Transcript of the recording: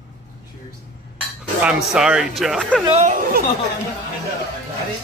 Cheers. I'm sorry, John. No!